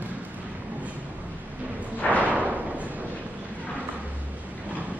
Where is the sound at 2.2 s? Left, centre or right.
Right.